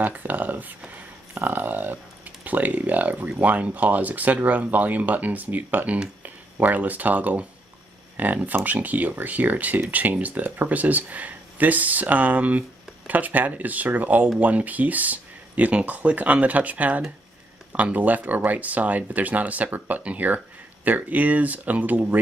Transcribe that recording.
Of play, rewind, pause, etc. Volume buttons, mute button, wireless toggle, and function key over here to change the purposes. This touchpad is sort of all one piece. You can click on the touchpad on the left or right side, but there's not a separate button here. There is a little